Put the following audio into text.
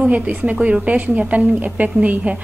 है तो इसमें कोई रोटेशन या टनलिंग इफेक्ट नहीं है।